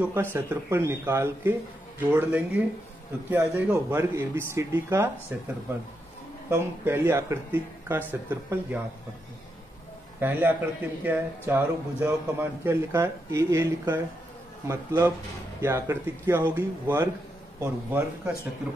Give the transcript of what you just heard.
का क्षेत्रफल निकाल के जोड़ लेंगे तो क्या आ जाएगा, वर्ग ABCD का क्षेत्रफल। तो हम पहली आकृति का क्षेत्रफल ज्ञात करते हैं। पहले आकृति में क्या है, चारों भुजाओं का मान क्या लिखा है, ए लिखा है, मतलब यह आकृति क्या होगी, वर्ग, और वर्ग का क्षेत्रफल।